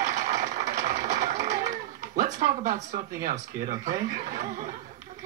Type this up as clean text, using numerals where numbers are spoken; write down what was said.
Let's talk about something else, kid, okay?